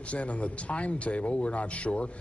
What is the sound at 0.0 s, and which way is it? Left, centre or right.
A man's voice, left.